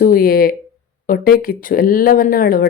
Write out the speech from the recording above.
ಅಸೂಯೆ, ಹೊಟ್ಟೆ ಕಿಚ್ಚು ಎಲ್ಲವನ್ನ.